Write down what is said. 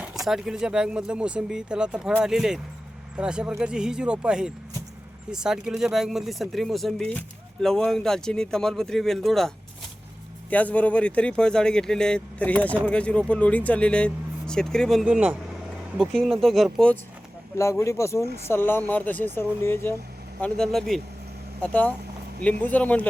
60 किलोच्या बॅगमधलं मोसंबी, त्याला आता फळं आलेली आहेत. तर अशा प्रकारची ही जी रोपं आहेत, ही 60 किलोच्या बॅगमधली संत्री, मोसंबी, लवंग, दालचिनी, तमालपत्री, वेलदोडा, त्याचबरोबर इतरही फळझाडे घेतलेली आहेत. तर ही अशा प्रकारची रोपं लोडिंग चाललेली आहेत. शेतकरी बंधूंना बुकिंगनंतर घरपोच, लागवडीपासून सल्ला, मार्गदर्शन, सर्व नियोजन आणि त्यांना बिल. आता लिंबू जर म्हटलं.